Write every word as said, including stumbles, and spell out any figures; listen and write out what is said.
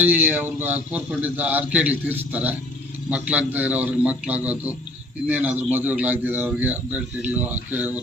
ಅವ್ರಿಗೆ ಕೋರ್ಕೊಂಡಿದ್ದ ಹರಕೆಗಳು ತೀರಿಸ್ತಾರೆ. ಮಕ್ಕಳಾಗದೇ ಇರೋವ್ರಿಗೆ ಮಕ್ಕಳಾಗೋದು, ಇನ್ನೇನಾದರೂ ಮದುವೆಗಳಾಗದಿರೋರಿಗೆ ಬೇಡಿಕೆಗಳು ಹರಕೆ.